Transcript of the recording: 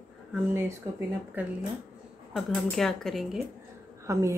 हमने इसको pin up कर लिया। अब हम क्या करेंगे, हम ये।